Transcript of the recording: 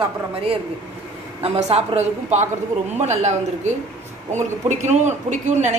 சாப்பிட்ற மாதிரியே இருக்குது. நம்ம சாப்பிட்றதுக்கும் பார்க்குறதுக்கும் ரொம்ப நல்லா வந்திருக்கு. உங்களுக்கு பிடிக்கும்னு நினைக்கிறேன்.